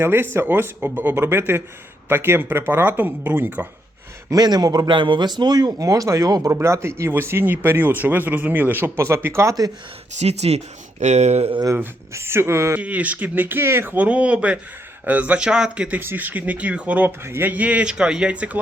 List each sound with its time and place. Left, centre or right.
0.0 s speech: right
4.3 s speech: right
4.9 s speech: right
6.5 s speech: right
11.7 s speech: right
12.7 s speech: centre
16.0 s speech: right
17.5 s speech: centre